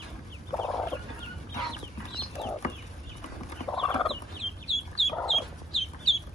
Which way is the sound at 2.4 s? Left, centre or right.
Centre.